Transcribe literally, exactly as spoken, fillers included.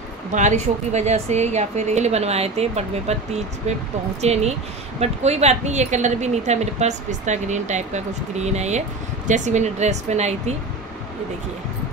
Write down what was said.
बारिशों की वजह से या फिर ये बनवाए थे, बट मेरे पास तीज पे पहुँचे नहीं, बट कोई बात नहीं। ये कलर भी नहीं था मेरे पास, पिस्ता ग्रीन टाइप का कुछ ग्रीन है ये, जैसी मैंने ड्रेस पहनाई थी। ये देखिए।